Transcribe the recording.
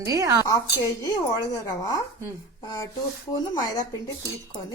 Half KG ఓడద రవ, 2 spoon మైదా పిండి తీసుకొని.